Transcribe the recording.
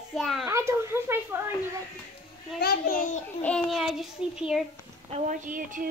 Yeah. I don't touch my phone. You got Nancy here. And yeah, I just sleep here. I watch YouTube.